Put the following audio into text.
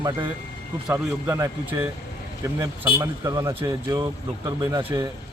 માટે ખૂબ સારું યોગદાન આપ્યું છે, તેમને સન્માનિત કરવાના છે. જેઓ ડૉક્ટર બન્યા છે.